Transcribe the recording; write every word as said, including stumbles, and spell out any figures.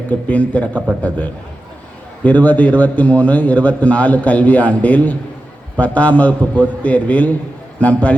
பின் திறக்கப்பட்டது. இருபது இருபத்தி மூணு இருபத்தி நாலு கல்வியாண்டில் பத்தாம் வகுப்பு பொதுத் தேர்வில் நம் பள்ளி.